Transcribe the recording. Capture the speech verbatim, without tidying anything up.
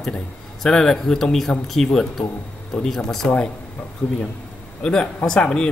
ຈັ່ງໃດສະນັ້ນແຫຼະຄືຕ້ອງມີຄຳ keyword ຕົວຕົວນີ້ເຂົ້າມາຊ່ອຍເນາະຄືມີຫຍັງເອີເນີຍເຮົາສ້າງມານີ້.